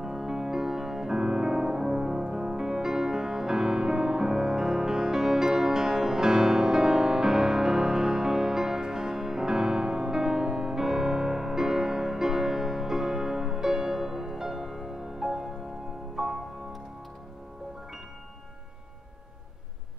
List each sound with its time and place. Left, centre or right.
0.0 s music: centre
14.3 s music: centre